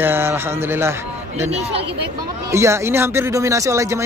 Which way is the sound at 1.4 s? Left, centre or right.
Centre.